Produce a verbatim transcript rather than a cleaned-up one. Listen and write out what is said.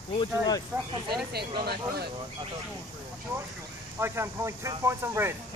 What would you like? Anything on that. Okay, I'm calling two points on red.